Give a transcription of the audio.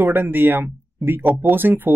ഇവിടെ എന്ത് ചെയ്യാം? The opposing.